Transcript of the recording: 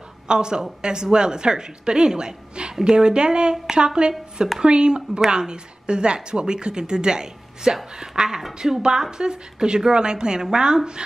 Also, as well as Hershey's. But anyway, Ghirardelli chocolate supreme brownies. That's what we cooking today. So I have two boxes because your girl ain't playing around.